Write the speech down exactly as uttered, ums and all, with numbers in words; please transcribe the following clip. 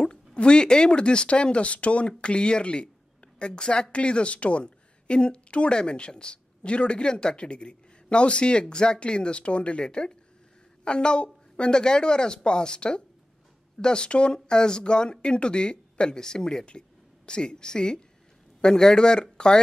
We aimed this time the stone clearly, exactly the stone in two dimensions, zero degree and thirty degree. Now see exactly in the stone related. And now when the guide wire has passed, the stone has gone into the pelvis immediately. See, see, when guide wire coil.